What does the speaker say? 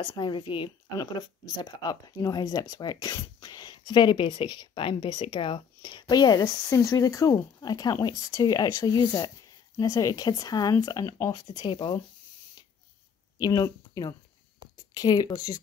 That's my review. I'm not going to zip it up. You know how zips work. It's very basic, but I'm a basic girl. But yeah, this seems really cool. I can't wait to actually use it. And it's out of kids' hands and off the table. Even though, you know, Kate was just